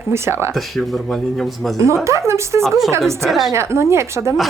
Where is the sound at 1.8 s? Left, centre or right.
Right.